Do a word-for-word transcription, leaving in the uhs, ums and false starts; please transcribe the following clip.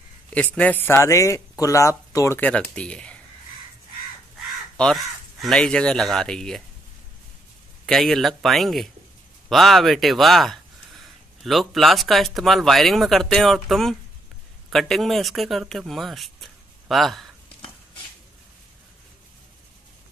इसने सारे गुलाब तोड़ के रख दिए और नई जगह लगा रही है। क्या ये लग पाएंगे? वाह बेटे वाह, लोग प्लास का इस्तेमाल वायरिंग में करते हैं और तुम कटिंग में इसके करते हो। मस्त, वाह।